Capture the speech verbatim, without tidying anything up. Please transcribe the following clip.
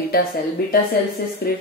Beta cell. Beta cell से secrete.